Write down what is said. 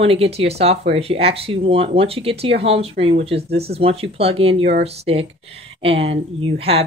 Want to get to your software is you actually want, once you get to your home screen, which is this is once you plug in your stick and you have